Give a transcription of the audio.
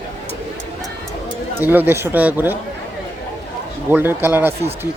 এগুলো 150 টাকা করে। গোল্ডের কালার আছে, স্টিল।